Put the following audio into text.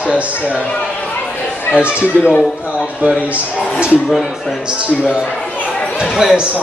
Us as two good old college buddies and two running friends to play a song.